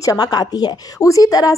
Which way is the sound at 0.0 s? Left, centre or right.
Left.